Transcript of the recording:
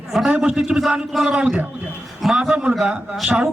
आता या गोष्टीची जाणीव तुम्हाला राहू द्या. माझा मुलगा शाहू.